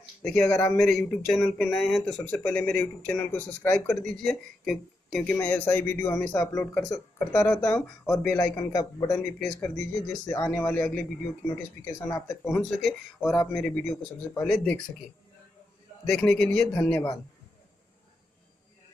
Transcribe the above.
देखिए, अगर आप मेरे YouTube channel पर नए हैं तो सबसे पहले मेरे YouTube channel को सब्सक्राइब कर दीजिए, क्योंकि मैं ऐसा ही वीडियो हमेशा अपलोड करता रहता हूं। और बेल आइकन का बटन भी प्रेस कर दीजिए, जिससे आने वाले अगले वीडियो की नोटिफिकेशन आप तक पहुंच सके और आप मेरे वीडियो को सबसे पहले देख सके। देखने के लिए धन्यवाद।